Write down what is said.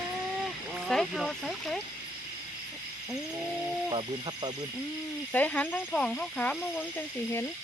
ใส่เขาใส่ใส่ โอ้ ปลาบืนครับปลาบืน ใส่หันทั้งท้องเขาขามาเบิ่งจังสิเห็น